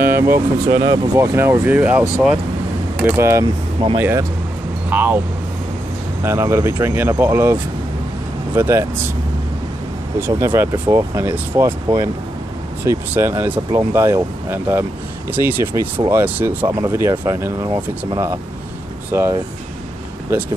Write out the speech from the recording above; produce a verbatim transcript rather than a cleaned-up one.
Um, welcome to an Urban Viking Ale review outside with um, my mate Ed. How? And I'm going to be drinking a bottle of Vedett, which I've never had before, and it's five point two percent and it's a blonde ale. And um, it's easier for me to talk like this, it looks like I'm on a video phone and everyone thinks I'm a nutter. So let's give